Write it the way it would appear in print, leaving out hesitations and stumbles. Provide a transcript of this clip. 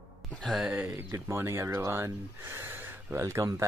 Hey, good morning everyone. Welcome back.